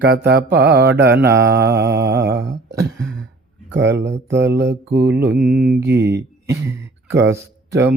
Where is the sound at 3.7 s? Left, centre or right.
Right.